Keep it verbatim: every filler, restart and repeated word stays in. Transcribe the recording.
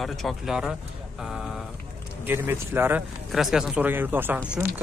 Choklari, germetiklari, kraskasini so'ragan yurtdoshlarimiz uchun.